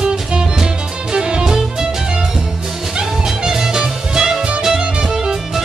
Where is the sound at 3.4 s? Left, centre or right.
Centre.